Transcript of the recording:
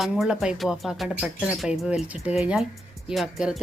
അങ്ങുള്ള pipe ഓഫാക്കാണ്ട് പെട്ടെന്ന് pipe വലിച്ചിട്ട് കഴിഞ്ഞാൽ ഈ അക്കരത്ത്.